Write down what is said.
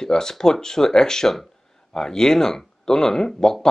스포츠, 액션, 예능 또는 먹방.